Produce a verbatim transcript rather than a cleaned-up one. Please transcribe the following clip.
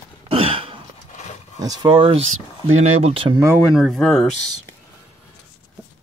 As far as being able to mow in reverse,